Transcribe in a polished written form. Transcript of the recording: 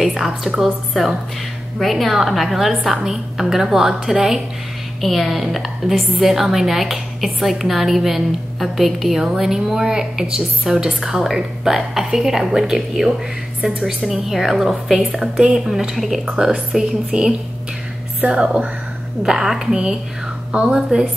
Face obstacles. So right now, I'm not gonna let it stop me. I'm gonna vlog today, and this zit on my neck, it's like not even a big deal anymore. It's just so discolored, but I figured I would give you, since we're sitting here, a little face update. I'm gonna try to get close so you can see. So the acne, all of this